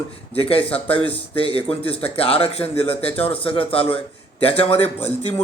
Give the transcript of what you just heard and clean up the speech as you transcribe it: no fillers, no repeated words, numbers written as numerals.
जे काही 27 ते 29% आरक्षण दिलं, त्याच्यावर सगळं चालू आहे. त्याच्यामध्ये भलती.